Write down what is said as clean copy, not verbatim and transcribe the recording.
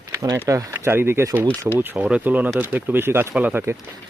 মানে একটা চারিদিকে সবুজ সবুজ, শহরের তুলনাতে তো একটু বেশি গাছপালা থাকে।